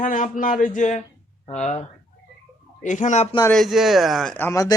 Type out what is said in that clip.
এখানে আপনার এই যে আমাদের।